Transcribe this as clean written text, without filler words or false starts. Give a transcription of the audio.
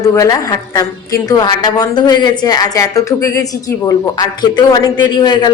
দুবেলা হাঁটতাম, কিন্তু হাঁটা বন্ধ হয়ে গেছে। আজ এত থকে গেছি কি বলবো, আর খেতেও অনেক দেরি হয়ে গেল।